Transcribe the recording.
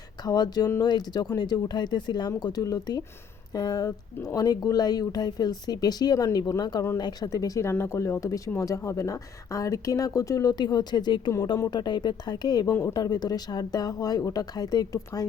খাওয়ার জন্য। এই যে যখন এই যে উঠাইতেছিলাম কচুরলতি, অনেকগুলাই উঠাই ফেলছি, বেশি আবার নিব না, কারণ একসাথে বেশি রান্না করলে অত বেশি মজা হবে না। আর কেনা কচুরলতি হচ্ছে যে একটু মোটা মোটা টাইপের থাকে এবং ওটার ভেতরে সার দেওয়া হয়, ওটা খাইতে একটু ফাইন।